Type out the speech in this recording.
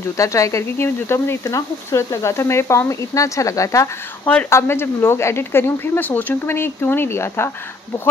जूता ट्राई करके कि जूता मुझे इतना खूबसूरत लगा था, मेरे पाँव में इतना अच्छा लगा था। और अब मैं जब व्लॉग एडिट कर रही हूँ फिर मैं सोच रही हूँ कि मैंने ये क्यों नहीं लिया था। बहुत।